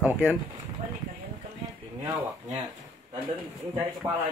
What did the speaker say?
Awaknya. Ini awaknya. Dan mencari kepala.